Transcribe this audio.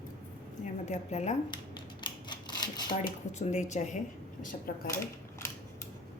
यामध्ये आपल्याला काडी खोचून द्यायची आहे अशा प्रकारे.